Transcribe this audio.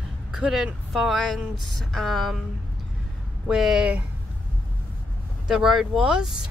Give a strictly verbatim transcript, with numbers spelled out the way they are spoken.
Couldn't find um, where the road was.